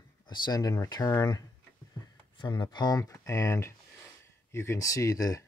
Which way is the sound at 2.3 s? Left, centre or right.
Left.